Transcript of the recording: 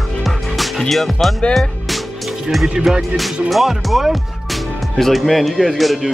Did you have fun, Bear? Gotta get you back and get you some water, boy. He's like, man, you guys gotta do